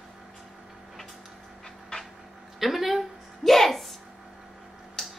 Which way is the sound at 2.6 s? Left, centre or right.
Centre.